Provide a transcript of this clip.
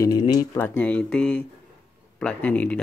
Ini platnya nih di.